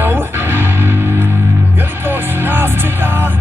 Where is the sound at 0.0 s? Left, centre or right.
Right.